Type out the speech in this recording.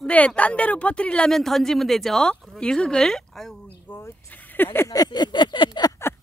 네, 딴 데로 퍼뜨리려면 던지면 되죠. 그렇죠. 이 흙을. 아유, 이거 난리 났어, 이거.